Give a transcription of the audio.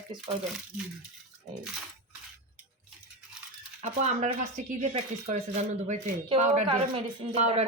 Practice করবেন। এই। আপু, আমরা ফার্স্টে কি দিয়ে প্র্যাকটিস করেছে জানো দুবাইতে? পাউডার কেউ কারো মেডিসিন দিয়ে। পাউডার।